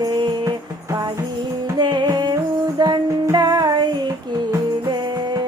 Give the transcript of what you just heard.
पाहिले उदंड ऐकिले.